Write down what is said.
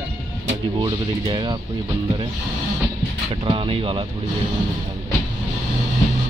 बाकी बोर्ड पे दिख जाएगा आपको, ये बंदर है। कटरा आने ही वाला थोड़ी देर में मेरे ख्याल से।